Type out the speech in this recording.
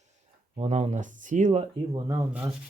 Вона у нас ціла і вона у нас.